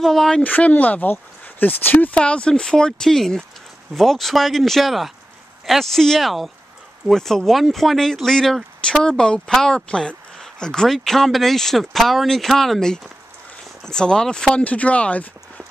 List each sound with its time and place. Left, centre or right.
0.0 s speech: centre
0.4 s speech: left
2.1 s speech: centre
14.5 s speech: left